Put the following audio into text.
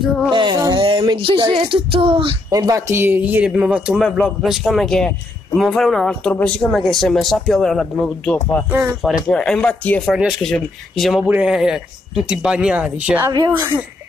Mi dispiace. Qui c'è tutto. E infatti ieri abbiamo fatto un bel vlog, però siccome che dobbiamo fare un altro, però siccome che si è messo a piovere non abbiamo potuto fare più. E infatti io e Francesco ci siamo pure tutti bagnati, cioè. Abbiamo.